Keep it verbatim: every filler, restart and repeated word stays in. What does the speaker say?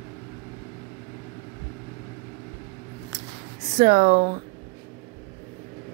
So.